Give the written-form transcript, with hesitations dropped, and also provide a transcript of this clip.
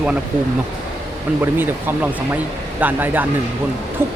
สุวรรณภูมิเนาะ มันบ่ได้มีแต่ความล้ำสมัยด้านใดด้านหนึ่งทุกคน ทุก